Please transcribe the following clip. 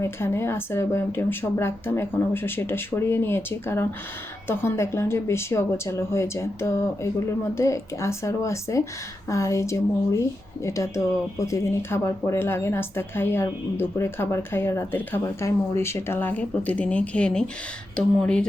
এখানে আচারের বয়াম টয়াম সব রাখতাম, এখন অবশ্য সেটা সরিয়ে নিয়েছি, কারণ তখন দেখলাম যে বেশি অগোছালো হয়ে যায়। তো এগুলোর মধ্যে আচারও আছে। আর এই যে মৌরি, এটা তো প্রতিদিনই খাবার পরে লাগে, নাস্তা খাই আর দুপুরে খাবার খাই আর রাতের খাবার খাই, মৌরি সেটা লাগে, প্রতিদিনই খেয়ে নিই। তো মৌরির।